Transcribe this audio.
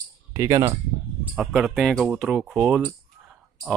ठीक है ना। अब करते हैं कबूतरों को खोल।